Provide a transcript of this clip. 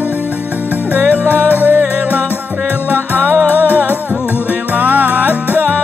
Rela, rela, rela aku relakan.